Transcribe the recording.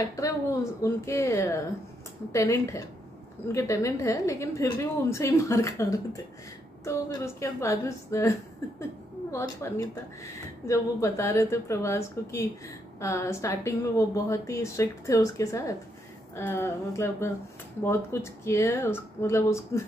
Actor है वो उनके टेनेंट है, लेकिन फिर भी वो उनसे ही मार खा रहे थे। तो फिर उसके बाद में बहुत फनी था जब वो बता रहे थे प्रभास को कि स्टार्टिंग में वो बहुत ही स्ट्रिक्ट थे उसके साथ, मतलब बहुत कुछ किए उस, मतलब उस।